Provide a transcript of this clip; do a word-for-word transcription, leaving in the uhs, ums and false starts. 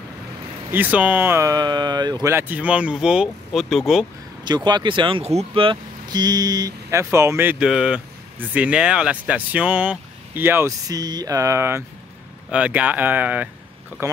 Ils sont euh, relativement nouveaux au Togo. Je crois que c'est un groupe qui est formé de Zener, la station. Il y a aussi, euh, euh, euh, comment